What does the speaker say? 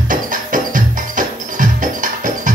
(no speech)